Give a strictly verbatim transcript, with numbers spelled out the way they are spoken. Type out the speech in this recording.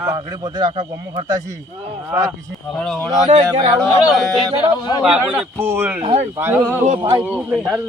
પાઘડી બધે આખા ગામમાં ફરતા છીએ. આ કિસી- હળો, હળો, ઘેર હેડો હવે. બાપુજી ફૂલ. ભાઈ, ભાઈ, ફૂલ.